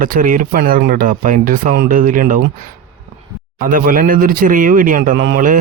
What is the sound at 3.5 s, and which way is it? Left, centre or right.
Speech, right.